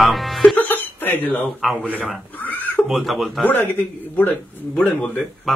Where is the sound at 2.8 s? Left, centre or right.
Centre.